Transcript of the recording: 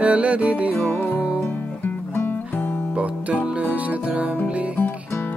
Eller idiot. Bottenlös och drömlik.